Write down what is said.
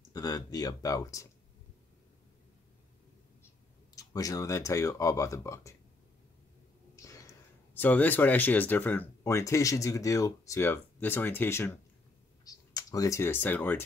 And then the about, which will then tell you all about the book. So this one actually has different orientations you can do. So you have this orientation. We'll get to the second